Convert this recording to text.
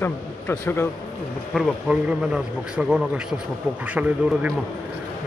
Pre svega zbog prvog poluvremena, zbog svega onoga što smo pokušali da uradimo.